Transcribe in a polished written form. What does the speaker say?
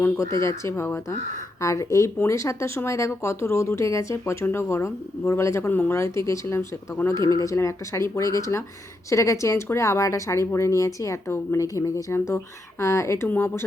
করতে যাচ্ছি ভগবতম। আর এই 6:45টার সময় দেখো কত রোদ উঠে গেছে, প্রচণ্ড গরম। ভোরবেলা যখন মঙ্গলারতি গেছিলাম তখনও ঘেমে গেছিলাম, একটা শাড়ি পরে গেছিলাম, সেটাকে চেঞ্জ করে আবার একটা শাড়ি পরে নিয়েছি, এত মানে ঘেমে গেছিলাম। তো একটু মহাপ্রসাদ।